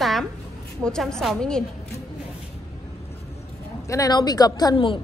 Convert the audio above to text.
8, 160.000. Cái này nó bị gập thân một.